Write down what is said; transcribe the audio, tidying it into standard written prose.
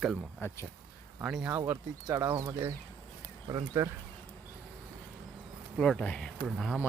कलम. अच्छा, आणि ह्या वरती चढावामध्ये पर्यंत प्लॉट आहे पूर्ण हा.